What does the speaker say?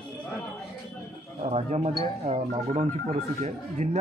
राज्यामध्ये लॉकडाऊनची परिस्थिती आहे. जिल्ह्या.